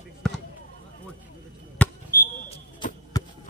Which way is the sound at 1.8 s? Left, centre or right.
Centre.